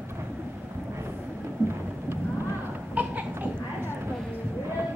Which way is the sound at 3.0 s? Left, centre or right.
Right.